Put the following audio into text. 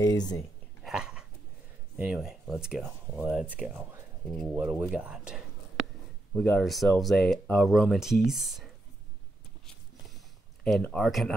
Amazing. Anyway, let's go. Let's go. What do we got? We got ourselves a Aromatisse, an